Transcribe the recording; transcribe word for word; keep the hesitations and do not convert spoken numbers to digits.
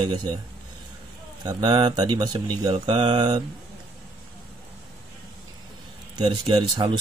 Guys ya. Karena tadi masih meninggalkan garis-garis halus.